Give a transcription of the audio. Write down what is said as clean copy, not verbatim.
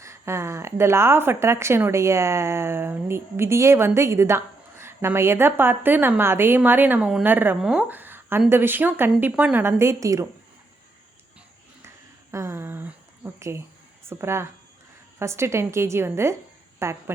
இந்த law of அட்ராக்ஷனுடைய விதியே வந்து இதுதான். நம்ம எதை பார்த்து நம்ம அதே மாதிரி நம்ம உணர்கிறோமோ அந்த விஷயம் கண்டிப்பாக நடந்தே தீரும். ஓகே, சூப்பராக ஃபஸ்ட்டு 10 kg வந்து பேக்.